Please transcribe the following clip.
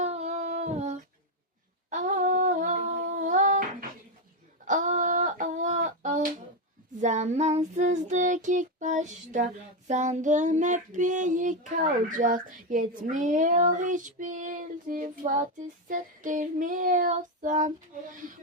Oh, oh, oh, oh. Zamansızdık ilk başta, sandım hep iyi kalacağız. Yetmiyor hiçbir iltifat hissettirmiyorsan.